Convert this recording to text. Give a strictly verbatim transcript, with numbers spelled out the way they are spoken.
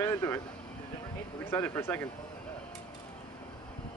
Into it. I was excited for a second.